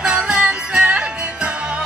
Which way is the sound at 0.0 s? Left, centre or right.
Centre.